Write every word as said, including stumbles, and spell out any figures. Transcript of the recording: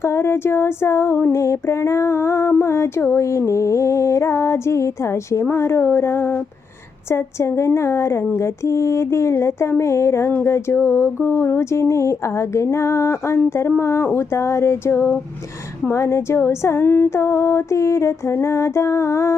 કરજો સૌને પ્રણામ, જોઈને રાજી થશે મારો રામ. સત્સંગના રંગથી દિલ તમે રંગજો, ગુરુજીની આજ્ઞા અંતરમાં ઉતારજો. માનજો સંતો તીર્થના ધામ.